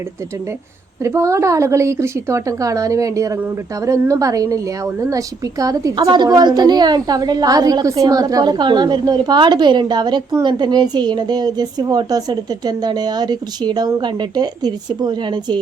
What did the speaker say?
എടുത്തിട്ടുണ്ട്. ഒരുപാട് ആളുകൾ ഈ കൃഷിത്തോട്ടം കാണാൻ വേണ്ടി ഇറങ്ങുന്നുണ്ട്. അവരൊന്നും പറയണില്ല, ഒന്നും നശിപ്പിക്കാതെ തിരിച്ചു. അതുപോലെ തന്നെയാണ് അവിടെയുള്ള ആളുകളൊക്കെ നമ്മളെ പോലെ കാണാൻ വരുന്ന ഒരുപാട് പേരുണ്ട്. അവരൊക്കെ ഇങ്ങനെ തന്നെ ചെയ്യണത്. ജസ്റ്റ് ഫോട്ടോസ് എടുത്തിട്ട് എന്താണ് ആ ഒരു കൃഷിയിടവും കണ്ടിട്ട് തിരിച്ചു പോരുകയാണ് ചെയ്യുന്നത്.